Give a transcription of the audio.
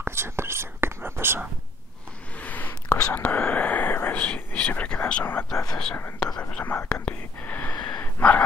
Y siempre quedan.